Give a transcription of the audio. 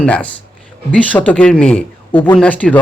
উপন্যাস 20 শতকের মেয়ে উপন্যাসটি।